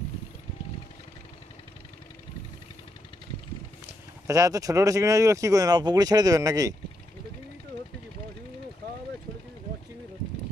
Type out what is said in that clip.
আচ্ছা, এত ছোটো ছোটো চিংড়ি মাছগুলো কী করবেন? আবার পুকুরে ছেড়ে দেবেন নাকি? ছোটো চিংড়ি তো ধরতেছি, বড় চিংড়িগুলো খাওয়া হবে, ছোটো চিংড়ি বড় চিংড়ি ধরতেছি।